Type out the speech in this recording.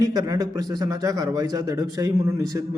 कर्नाटक प्रशासनाच्या कारवाईचा दडपशाही म्हणून निषेध.